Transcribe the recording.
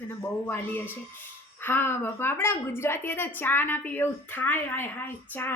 અને બહુ વાલી હશે. હા બાપા, આપણા ગુજરાતીઓ તો ચા ના પીવે એવું થાય? હાય હાય, ચા.